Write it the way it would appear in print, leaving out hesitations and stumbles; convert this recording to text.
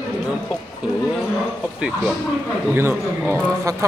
여기는 포크, 컵도 있고요. 여기는 사탕.